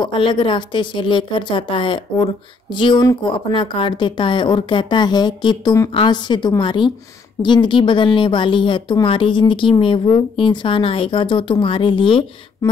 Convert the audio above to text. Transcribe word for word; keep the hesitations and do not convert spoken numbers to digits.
अलग रास्ते से लेकर जाता है और जीवन को अपना कार्ड देता है और कहता है कि तुम आज से तुम्हारी ज़िंदगी बदलने वाली है, तुम्हारी ज़िंदगी में वो इंसान आएगा जो तुम्हारे लिए।